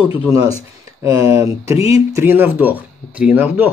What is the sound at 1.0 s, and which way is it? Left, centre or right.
Speech, centre.